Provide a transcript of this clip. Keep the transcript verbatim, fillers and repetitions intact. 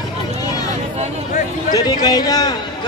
Jadi kayaknya.